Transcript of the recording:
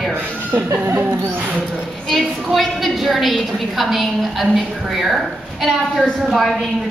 It's quite the journey to becoming a mid-career, and after surviving the